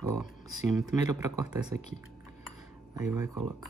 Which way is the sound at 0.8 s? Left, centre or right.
Centre.